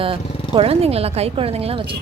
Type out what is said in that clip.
குழந்தைங்களெல்லாம், கை குழந்தைங்களாம் வச்சு.